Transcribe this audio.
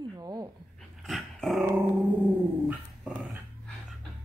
No.